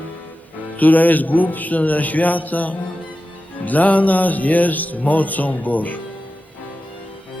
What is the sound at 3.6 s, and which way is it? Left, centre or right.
Music, left.